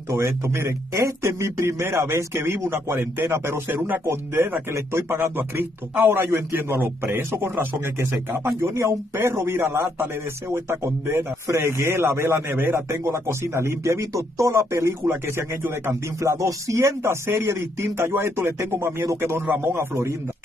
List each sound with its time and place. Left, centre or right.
0.1 s a man's voice: right